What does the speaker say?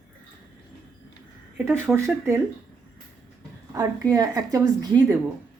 এটা সর্ষের তেল আর এক চামচ ঘি দেবো।